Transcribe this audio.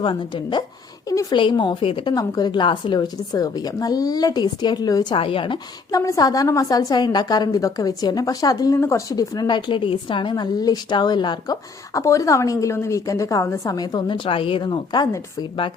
വന്നിട്ടുണ്ട്. ഇനി flame off ചെയ്തിട്ട് നമുക്കൊരു ഗ്ലാസ്സിൽ ഒഴിച്ചിട്ട് സെർവ് ചെയ്യാം. നല്ല ടേസ്റ്റി ആയിട്ടുള്ള ഒരു ചായയാണ്. നമ്മൾ സാധാരണ മസാല ചായ ഉണ്ടാക്കാറുണ്ട് ഇതൊക്കെ വെച്ച് തന്നെ, പക്ഷേ അതിൽ നിന്ന് കുറച്ച് ഡിഫറെന്റ് ആയിട്ടുള്ള ടേസ്റ്റാണ്. നല്ല ഇഷ്ടമാവും എല്ലാവർക്കും. അപ്പോൾ ഒരു തവണയെങ്കിലും ഒന്ന് വീക്കെൻഡൊക്കെ ആവുന്ന സമയത്ത് ഒന്ന് ട്രൈ ചെയ്ത് നോക്കുക. എന്നിട്ട് ഫീഡ്ബാക്ക്.